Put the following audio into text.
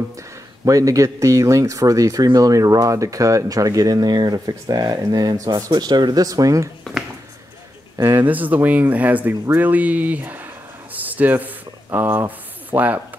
Waiting to get the length for the 3mm rod to cut and try to get in there to fix that. And then so I switched over to this wing, and this is the wing that has the really stiff flap.